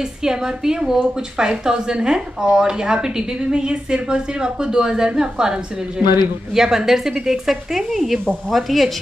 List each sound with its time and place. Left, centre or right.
0.2 s a woman's voice: centre